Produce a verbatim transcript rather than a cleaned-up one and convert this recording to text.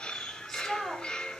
Stop.